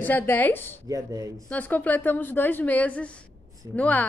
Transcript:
Dia 10? Dia 10. Nós completamos 2 meses no ar.